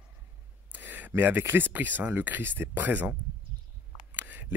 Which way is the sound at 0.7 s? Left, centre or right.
Right.